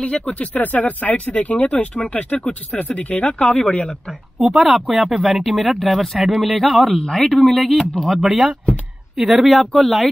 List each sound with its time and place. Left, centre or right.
0.0 s speech: left
4.5 s speech: centre
7.0 s speech: centre
7.3 s speech: centre
8.2 s speech: centre